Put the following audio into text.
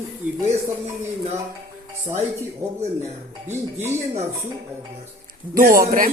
І виставлений на сайті Обленерго. Він діє на всю область. Добре.